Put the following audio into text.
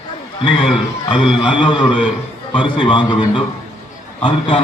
நீங்கள் அதில் நல்லதொரு பரிசை வாங்க வேண்டும். அதற்கான.